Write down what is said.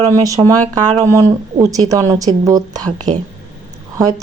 গরমের সময় কার অমন উচিত অনুচিত বোধ থাকে? হয়তো।